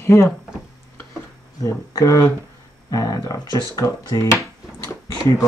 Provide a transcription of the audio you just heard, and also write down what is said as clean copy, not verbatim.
Here, there we go, and I've just got the Cubot.